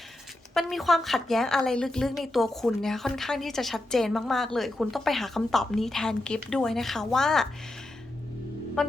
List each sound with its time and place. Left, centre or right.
0.5 s a woman's voice: centre
8.8 s a woman's voice: centre